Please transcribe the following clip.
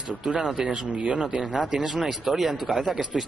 Estructura, no tienes un guión, no tienes nada, tienes una historia en tu cabeza que es tu